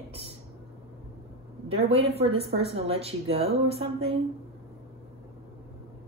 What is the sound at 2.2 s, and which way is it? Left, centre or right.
A woman's voice, right.